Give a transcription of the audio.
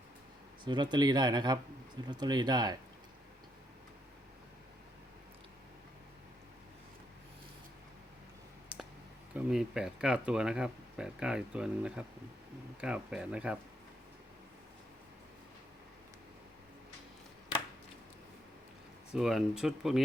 ซื้อลอตเตอรี่ได้นะครับซื้อลอตเตอรี่ได้ ก็มี89ตัวนะครับ89อีกตัวหนึ่งนะครับ98นะครับ ส่วนชุดพวกนี้